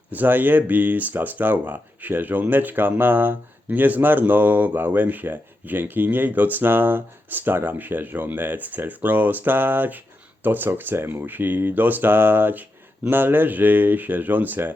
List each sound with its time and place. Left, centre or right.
0.1 s speech: right